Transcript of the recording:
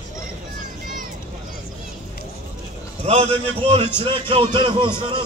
Rade Nikolić rekao u telefonskoj.